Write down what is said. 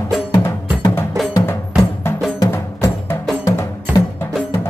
(no speech)